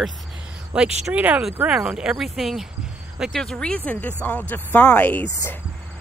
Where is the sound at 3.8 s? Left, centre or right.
Left.